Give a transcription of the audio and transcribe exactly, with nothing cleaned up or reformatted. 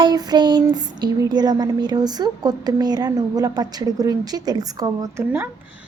Hi friends, ఈ వీడియోలో మనం ఈరోజు కొత్తిమీర నువ్వుల పచ్చడి గురించి తెలుసుకోబోతున్నాం.